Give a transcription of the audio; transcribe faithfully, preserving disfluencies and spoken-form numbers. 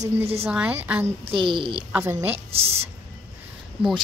In the design and the oven mitts. More.